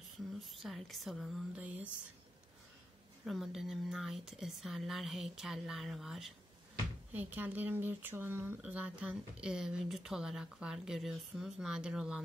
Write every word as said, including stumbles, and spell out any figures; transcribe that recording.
Sergi salonundayız. Roma dönemine ait eserler, heykeller var. Heykellerin birçoğunun zaten e, vücut olarak var, görüyorsunuz. Nadir olan.